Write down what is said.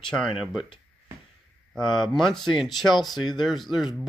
China, but Muncie and Chelsea, there's.